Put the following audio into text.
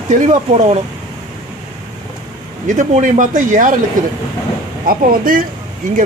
தெளிவாக போடணும். இது மூலியமாக தான் ஏர் இழுக்குது. அப்போ வந்து இங்கே.